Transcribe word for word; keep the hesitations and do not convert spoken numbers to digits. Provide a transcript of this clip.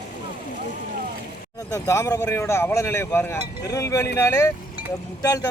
தாமிரபரணியோட அவல நிலையை பாருங்க. திருநெல்வேலினாலே முட்டாள்.